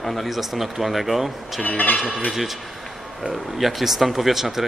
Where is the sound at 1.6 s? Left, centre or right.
Left.